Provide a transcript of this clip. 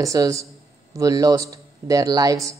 Professors who lost their lives.